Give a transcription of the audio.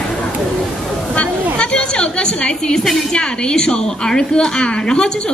好，他听这首歌是来自于塞内加尔的一首儿歌啊，然后这首。